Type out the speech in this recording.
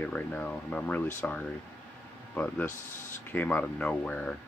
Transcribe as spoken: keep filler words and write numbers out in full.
Right now, and I'm really sorry, but this came out of nowhere.